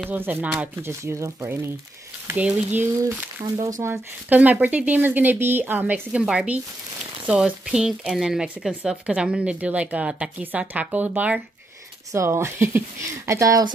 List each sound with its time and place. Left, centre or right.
0.1 s a woman's voice: right
0.8 s speech: right
2.3 s a woman's voice: right
3.5 s speech: right
4.3 s a woman's voice: right
6.1 s a woman's voice: centre
12.1 s speech: right
13.3 s speech: right